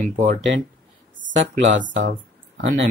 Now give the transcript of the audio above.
Important subclass of.